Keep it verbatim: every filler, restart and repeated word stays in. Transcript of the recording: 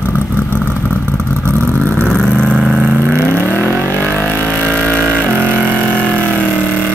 (no speech)